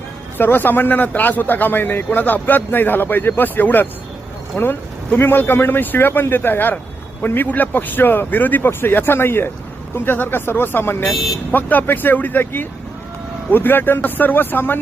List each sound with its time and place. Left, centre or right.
0.3 s a man's voice: left